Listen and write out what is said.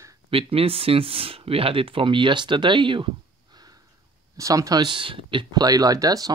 With me since we had it from yesterday. Sometimes it play like that.